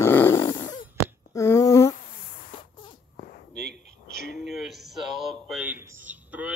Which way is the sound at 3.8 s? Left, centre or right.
Right.